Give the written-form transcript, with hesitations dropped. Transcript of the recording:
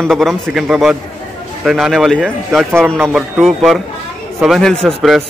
Thiruvananthapuram Secunderabad train आने वाली है। प्लेटफॉर्म नंबर 2 पर 7 हिल्स एक्सप्रेस।